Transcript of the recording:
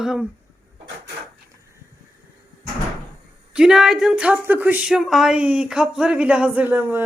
Günaydın tatlı kuşum. Ay, kapları bile hazırlamış.